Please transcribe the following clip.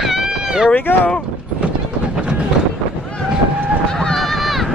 Here we go.